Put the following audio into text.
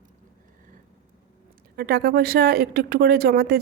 আর টাকা পয়সা একটু একটু করে জমাতে।